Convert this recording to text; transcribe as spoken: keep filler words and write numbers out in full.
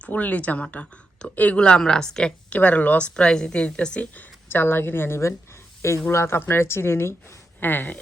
Fully জামাটা। তো এগুলো আমরা আজকে একেবারে লস প্রাইসে দিয়ে দিতেছি, যা লাগে নিয়ে নেবেন। এইগুলা তো আপনারা চিনে নি, হ্যাঁ।